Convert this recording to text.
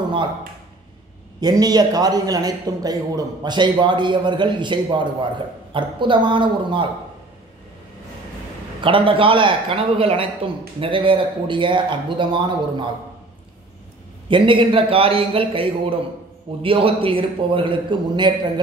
நாள். எண்ணிய காரியங்கள் அனைத்தும் கைகூடும். வசை பாடியவர்கள் இசை பாடுவார்கள். அற்புதமான ஒரு நாள். கடந்த கால கனவுகள் அனைத்தும் நிறைவேறக்கூடிய அற்புதமான ஒரு நாள். எண்ணுகின்ற காரியங்கள் கைகூடும். உத்தியோகத்தில் இருப்பவர்களுக்கு முன்னேற்றங்கள்.